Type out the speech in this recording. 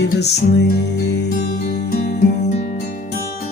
Весни.